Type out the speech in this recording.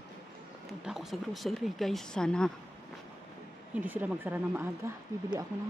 Punta ako sa grocery, guys. Sana hindi sila magsara na maaga. Bibili ako ng